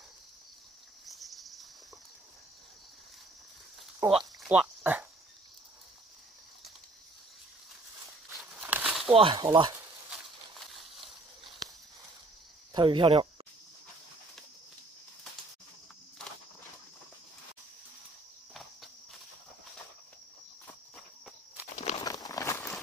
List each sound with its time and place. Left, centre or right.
1.0 s cricket: centre
4.0 s speech: centre
4.4 s a sound: centre
8.5 s crumpling: centre
9.1 s speech: centre
10.7 s a sound: centre
12.7 s speech: centre
20.6 s walk: centre
21.7 s horse: left
22.0 s horse: centre